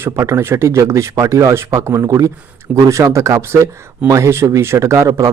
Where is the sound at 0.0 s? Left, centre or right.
Right.